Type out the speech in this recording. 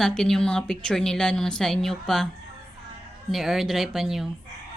Akin yung mga picture nila nung sa inyo pa. Ni-air dry pa nyo.